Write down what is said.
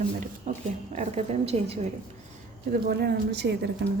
വരും. Okay, ഇറക്കത്തിനും change വരും. ഇതുപോലെയാണ് നമ്മൾ ചെയ്തെടുക്കുന്നത്.